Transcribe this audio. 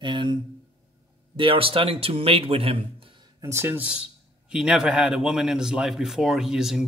And they are starting to mate with him. And since he never had a woman in his life before, he is in